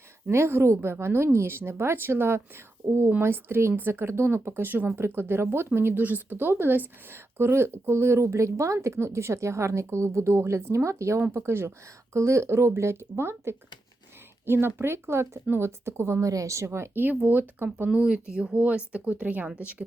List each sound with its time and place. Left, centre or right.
0.3 s speech: right
2.8 s speech: right
3.2 s speech: right
4.9 s speech: right
6.0 s speech: right
10.8 s speech: right
11.3 s speech: right
12.1 s speech: right
16.2 s speech: right
16.9 s speech: right
17.8 s speech: right